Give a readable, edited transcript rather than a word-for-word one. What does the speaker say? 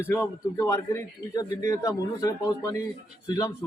सगळं तुमचे वारकरी तुमच्या दिंडी येतात म्हणून सगळं पाऊस पाणी सुजलाम.